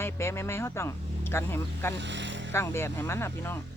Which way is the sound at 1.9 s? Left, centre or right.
Right.